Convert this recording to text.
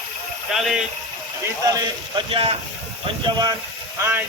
40, 45, 50, 55, 60.